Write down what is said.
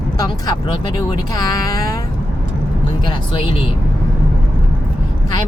ต้องขับรถมาดูนะคะ มึงกระสวยอีหลี ท้าย